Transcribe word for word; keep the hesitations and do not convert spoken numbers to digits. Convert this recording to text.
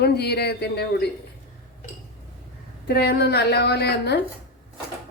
ജീരകത്തിന്റെ പൊടി. ഇത്രയൊന്ന് നല്ലപോലെ ഒന്ന്.